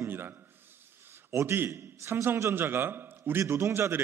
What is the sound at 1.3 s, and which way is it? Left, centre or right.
A man's voice, right.